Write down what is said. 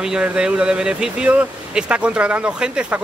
Millones de euros de beneficios, está contratando gente, está